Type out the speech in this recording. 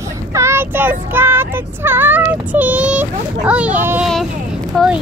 I just got the tarty. Oh yeah. Oh.